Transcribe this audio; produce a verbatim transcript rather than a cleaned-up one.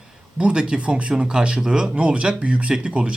Buradaki fonksiyonun karşılığı ne olacak? Bir yükseklik olacak.